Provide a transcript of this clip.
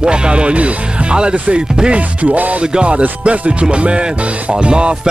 Walk out on you. I like to say peace to all the gods, especially to my man, Allah.